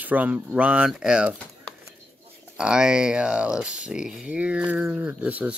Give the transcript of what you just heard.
From Ron F. Let's see here. This is